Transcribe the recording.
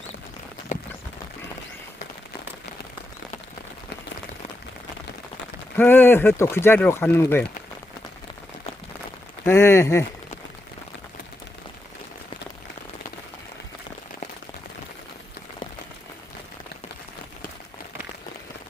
허, 또 그 자리로 가는 거예요. 에헤.